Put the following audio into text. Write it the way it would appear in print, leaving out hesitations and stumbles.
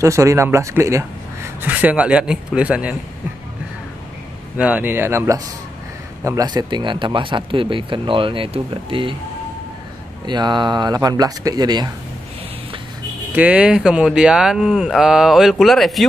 So sorry, 16 klik dia. So, saya nggak lihat nih tulisannya nih. Nah, ini ya 16 settingan, tambah satu bagi ke nolnya itu berarti ya 18 klik jadi ya. Oke, kemudian oil cooler review.